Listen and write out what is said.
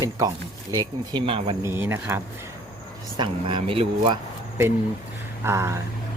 เป็นกล่องเล็กที่มาวันนี้นะครับ สั่งมาไม่รู้ว่าเป็น